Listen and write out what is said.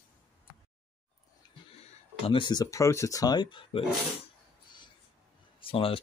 And this is a prototype, but it's one of those